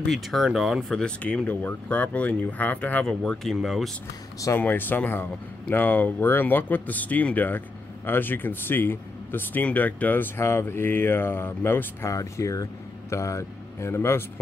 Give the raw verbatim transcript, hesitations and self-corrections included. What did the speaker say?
Be turned on for this game to work properly, and you have to have a working mouse some way, somehow. Now, we're in luck with the Steam Deck. As you can see, the Steam Deck does have a uh, mouse pad here that and a mouse.